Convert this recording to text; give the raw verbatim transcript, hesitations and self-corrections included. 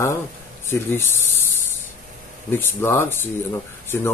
Si Liz Mix Vlog, si ano, si